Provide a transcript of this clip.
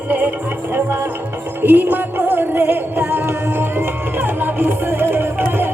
आठवा भीमा कोरेगाव, मला विसर.